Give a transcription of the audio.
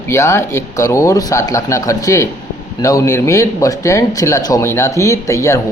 રૂપિયા 1 કરોડ 7 લાખના ખર્ચે નવનિર્મિત બસ સ્ટેન્ડ છેલ્લા 6 મહિનાથી તૈયાર.